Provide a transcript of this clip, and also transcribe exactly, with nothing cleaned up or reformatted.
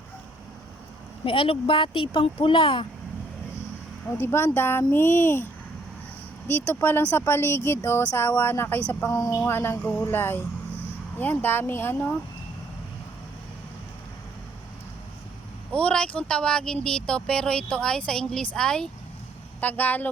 May alugbati pang pula. O, di ba ang dami? Dito pa lang sa paligid, oh, sawa na kayo sa pangunguha ng gulay. Yan, daming ano. Uray kung tawagin dito, pero ito ay sa English ay Tagalog.